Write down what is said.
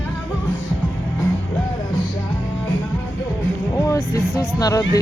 Ось Ісус народився.